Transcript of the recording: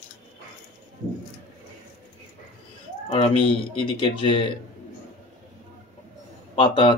আর আমি এদিকের যে পাতা।